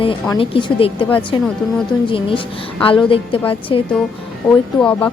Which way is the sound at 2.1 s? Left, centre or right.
Left.